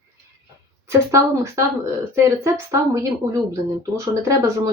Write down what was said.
Цей рецепт став моїм улюбленим, тому що не треба замочувати.